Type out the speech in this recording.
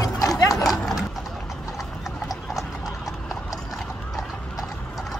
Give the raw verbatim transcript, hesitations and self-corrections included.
你不要给。